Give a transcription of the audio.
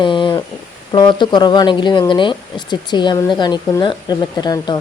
Cloth കുറവാണെങ്കിലും എങ്ങനെ stitch ചെയ്യാമെന്ന് കാണിക്കുന്ന ഒരു മെത്തഡാണ് കേട്ടോ.